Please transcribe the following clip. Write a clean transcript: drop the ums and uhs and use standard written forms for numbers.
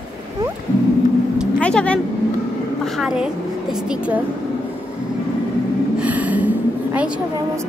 Aici avem pahare de sticlă. Aici avem o